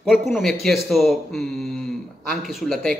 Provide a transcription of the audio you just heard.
Qualcuno mi ha chiesto anche sulla tecnica.